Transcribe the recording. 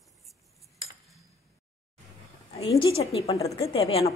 இஞ்சி சட்னி பண்ணுறதுக்கு தேவையான